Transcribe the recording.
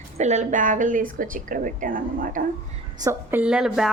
పిల్లల బ్యాగులు తీసుకొచ్చి ఇక్కడ పెట్టాను అనమాట. సో పిల్లల.